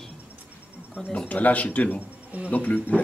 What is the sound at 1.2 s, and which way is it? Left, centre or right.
Speech, left.